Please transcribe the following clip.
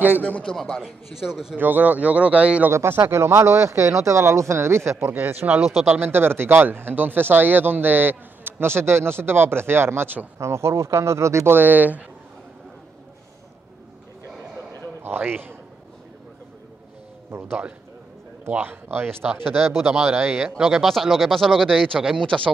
Se ve mucho más, vale. Sí sé lo que sé. Yo creo que ahí lo que pasa es que lo malo es que no te da la luz en el bíceps, porque es una luz totalmente vertical. Entonces ahí es donde no se te va a apreciar, macho. A lo mejor buscando otro tipo de... Ahí. Brutal. Buah, ahí está. Se te ve de puta madre ahí, ¿eh? Lo que pasa es lo que te he dicho, que hay mucha sombra.